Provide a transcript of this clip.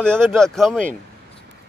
The other duck coming.